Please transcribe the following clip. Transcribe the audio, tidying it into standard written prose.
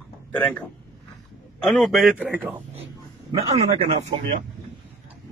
Terrain kan, an y'o bɛɛ ye terrain kan, mais an nana ka na faamuya.